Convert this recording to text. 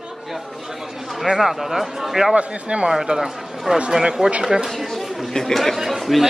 Не надо, да? Я вас не снимаю тогда, раз вы не хочете. Меня.